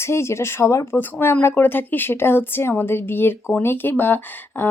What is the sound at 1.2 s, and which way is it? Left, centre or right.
Speech, left.